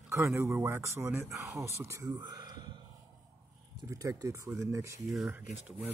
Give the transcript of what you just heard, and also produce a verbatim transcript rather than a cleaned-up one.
Carnauba wax on it also to, to protect it for the next year against the weather.